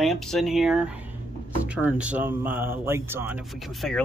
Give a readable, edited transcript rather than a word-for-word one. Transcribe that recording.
Lamps in here. Let's turn some lights on if we can figure